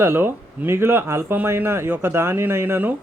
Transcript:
మిగుల అల్పమైన యొకదానినైనను.